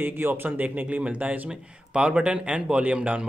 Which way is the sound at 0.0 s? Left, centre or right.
Right.